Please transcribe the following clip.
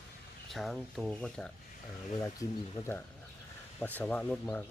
ช้างโตก็จะเวลากินอิ่มก็จะ ปัสสาวะลดมา